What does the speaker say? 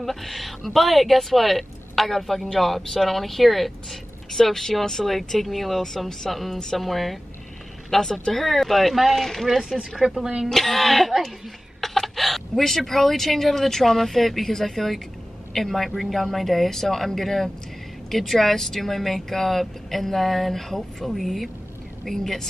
But guess what? I got a fucking job, so I don't want to hear it. So if she wants to like take me a little something somewhere, that's up to her. But my wrist is crippling. We should probably change out of the trauma fit because I feel like it might bring down my day. So I'm gonna get dressed, do my makeup, and then hopefully we can get